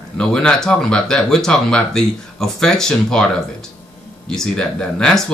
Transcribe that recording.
No, we're not talking about that. We're talking about the affection part of it. You see that? That's